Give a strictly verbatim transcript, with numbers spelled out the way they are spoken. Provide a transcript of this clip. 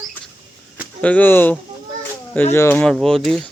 গো, এই যে আমার বৌদি।